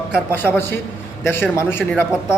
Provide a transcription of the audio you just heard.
রক্ষার পাশাপাশি দেশের মানুষের নিরাপত্তা।